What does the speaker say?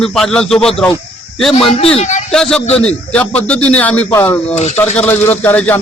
पाटलांसोबत राहू. ते म्हणतील त्या शब्दाने, त्या पद्धतीने आम्ही सरकारला विरोध करायची.